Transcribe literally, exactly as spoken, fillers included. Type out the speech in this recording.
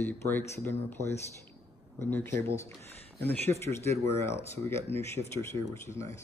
The brakes have been replaced with new cables, and the shifters did wear out, so we got new shifters here, which is nice.